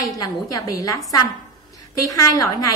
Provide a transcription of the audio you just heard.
Là ngũ gia bì lá xanh. Thì hai loại này.